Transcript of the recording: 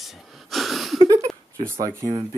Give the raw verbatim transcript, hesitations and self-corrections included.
Just like human beings.